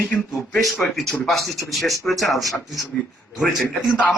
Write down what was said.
কিন্তু বেশ কয়েকটি ছবি, 5টি ছবি শেষ করেছেন আর 7টি ছবি ধরেছেন। এতে কিন্তু।